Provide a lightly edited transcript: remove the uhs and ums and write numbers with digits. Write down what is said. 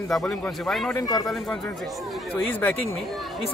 Dabolim constituency, why not in Cortalim constituency? So he is backing me. He.